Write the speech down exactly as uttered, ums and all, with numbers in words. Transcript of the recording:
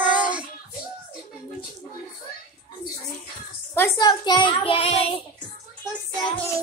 What's up, gang gang? What's up, gang?